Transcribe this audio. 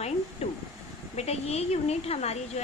2। बेटा ये यूनिट हमारी जो है।